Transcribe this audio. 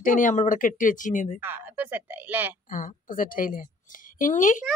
ഇനി നമ്മളിവിടെ കെട്ടി വെച്ചിനിത്. ഇപ്പൊ സെറ്റായില്ലേ? ആ, ഇപ്പൊ സെറ്റായില്ലേ? ഇനി.